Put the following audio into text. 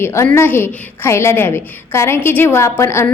अन्न हे खायला द्यावे, कारण की जेव्हा आपण अन्न